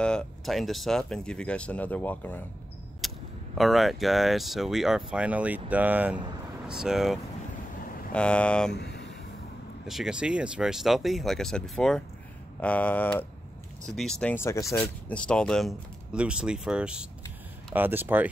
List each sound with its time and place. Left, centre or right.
0.0 s speech: centre
3.0 s single-lens reflex camera: centre
3.5 s speech: centre
8.7 s a sound: left
9.8 s speech: centre